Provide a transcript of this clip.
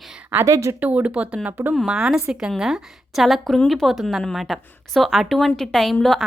అదే జుట్టు ఊడిపోతున్నప్పుడు మానసికంగా చాలా కృంగిపోతుందన్నమాట. సో అటువంటి టైంలో.